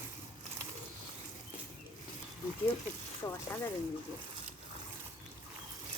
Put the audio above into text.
Video করতেছে, অসাধারণ video.